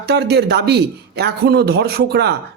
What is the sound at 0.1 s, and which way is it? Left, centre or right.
A man's voice, right.